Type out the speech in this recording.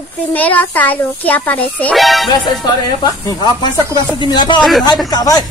Primeiro otário que aparecer. Não é essa história aí, rapaz? Rapaz, essa conversa de mim, vai pra lá, vai brincar, vai.